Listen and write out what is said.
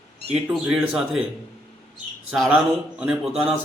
A2 grade સાથે શાળાનું અને પોતાના.